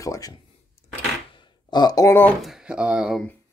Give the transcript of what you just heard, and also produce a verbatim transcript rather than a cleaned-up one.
Collection. Uh, all in all, um,